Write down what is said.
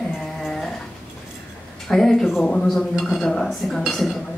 速い曲をお望みの方はセカンドセットまで。